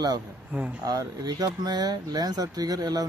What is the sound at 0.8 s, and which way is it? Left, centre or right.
Speech, right.